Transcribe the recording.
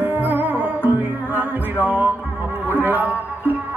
ปรบมืออีกครั้งพี่น้องขอบคุณนะครับ